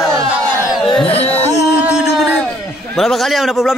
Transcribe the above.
Waktu 7 menit. Berapa kali yang udah belum?